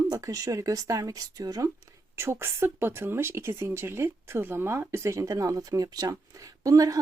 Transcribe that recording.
Bakın şöyle göstermek istiyorum. Çok sık batılmış iki zincirli tığlama üzerinden anlatım yapacağım. Bunları